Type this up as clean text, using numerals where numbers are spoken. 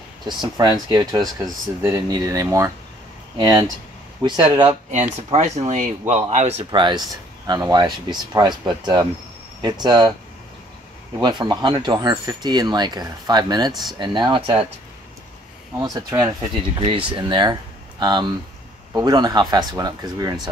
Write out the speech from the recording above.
Just some friends gave it to us because they didn't need it anymore. And we set it up, and surprisingly, well, I was surprised. I don't know why I should be surprised, but it went from 100 to 150 in like 5 minutes, and now it's at almost at 350 degrees in there. But we don't know how fast it went up because we were inside.